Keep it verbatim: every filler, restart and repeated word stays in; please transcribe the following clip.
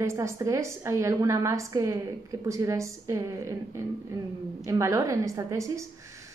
De estas tres, ¿hay alguna más que, que pusieras eh, en, en, en valor en esta tesis?